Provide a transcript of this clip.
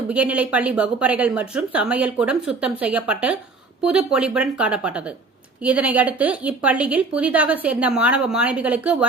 உயர்நிலைப் பள்ளி வகுப்பறைகள் மற்றும் சமையல் கூடம் சுத்தம் செய்யப்பட்டு புது பொலிவுடன் காணப்பட்டது. இதனையடுத்து இப்பள்ளியில் புதிதாக சேர்ந்த மாணவ மாணவிகளுக்கு.